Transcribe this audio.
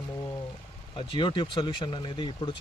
ఆ Jio tube solution అనేది ఇప్పుడు.